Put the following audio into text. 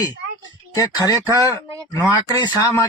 કે ખરેખર નોકરી શા માટે?